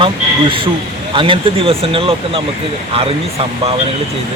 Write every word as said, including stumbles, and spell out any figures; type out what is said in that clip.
വിഷു അങ്ങനത്തെ ദിവസങ്ങളിലൊക്കെ നമുക്ക് അറിഞ്ഞ് സംഭാവനകൾ ചെയ്ത്.